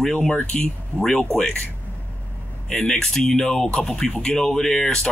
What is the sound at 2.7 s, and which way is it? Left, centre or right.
Speech, centre.